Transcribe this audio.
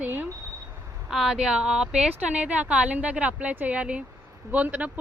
అది ఆ పేస్ట్ అనేది ఆ కాలిన దగ్గర అప్లై చేయాలి. గొంతు నొప్పి.